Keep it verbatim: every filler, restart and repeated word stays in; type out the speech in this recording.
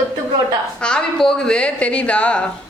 கொத்து புரோட்டா. ஆவி போகுது, தெரியுதா?